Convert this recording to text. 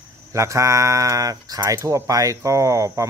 ราคาขายทั่วไปก็ประ